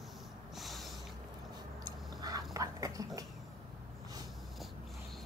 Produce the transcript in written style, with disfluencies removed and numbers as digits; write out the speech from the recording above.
आँख बंद करके।